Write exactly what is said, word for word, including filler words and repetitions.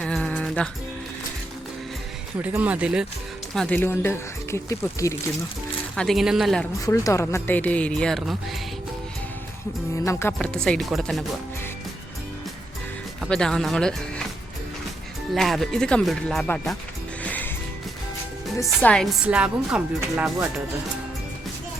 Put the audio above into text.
ഇതാ ഇവിടെയൊക്കെ മതിൽ മതിലുകൊണ്ട് കെട്ടിപ്പൊക്കിയിരിക്കുന്നു. അതിങ്ങനെയൊന്നുമല്ലായിരുന്നു, ഫുൾ തുറന്നിട്ട ഒരു ഏരിയ ആയിരുന്നു. ഉം, നമുക്ക് അപ്പുറത്തെ സൈഡിൽ കൂടെ തന്നെ പോവാം. അപ്പോൾ ഇതാ നമ്മൾ ലാബ്, ഇത് കമ്പ്യൂട്ടർ ലാബാട്ടാ. ഇത് സയൻസ് ലാബും കമ്പ്യൂട്ടർ ലാബും ആട്ടോ ഇത്.